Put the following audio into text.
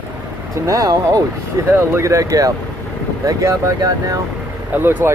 To now, oh yeah, look at that gap. That gap I got now, that looks like